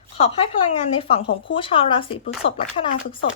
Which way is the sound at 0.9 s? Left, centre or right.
Left.